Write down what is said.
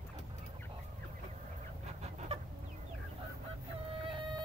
(no speech)